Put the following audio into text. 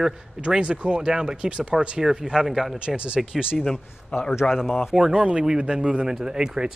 It drains the coolant down, but keeps the parts here if you haven't gotten a chance to say QC them or dry them off. Or normally we would then move them into the egg crates.